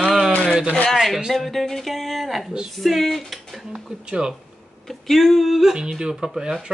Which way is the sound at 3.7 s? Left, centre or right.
Centre.